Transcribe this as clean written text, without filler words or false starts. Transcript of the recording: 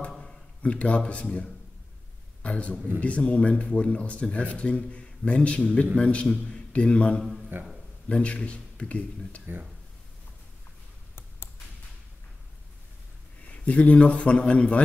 Und gab es mir. Also in diesem Moment wurden aus den Häftlingen Menschen, Mitmenschen, denen man menschlich begegnet. Ja. Ich will Ihnen noch von einem weiteren